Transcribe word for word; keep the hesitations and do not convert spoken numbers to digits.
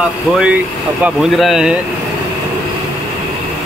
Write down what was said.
खोई आपका भूंज रहे हैं।